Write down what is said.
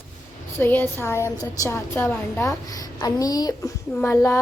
So yes, हा आहे आमचा चहाचा भांडा आणि मला.